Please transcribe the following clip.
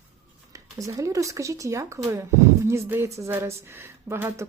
Взагалі розкажіть, як ви? Мені здається, зараз багато.